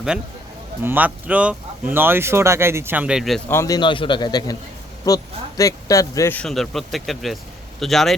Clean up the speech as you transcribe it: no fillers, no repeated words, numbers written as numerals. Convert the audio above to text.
পারবেন। মাত্র 900 টাকায় দিচ্ছি আমরা এই ড্রেস, অনলি 900 টাকায়। দেখেন প্রত্যেকটা ড্রেস সুন্দর, প্রত্যেকটা ড্রেস। তো যারা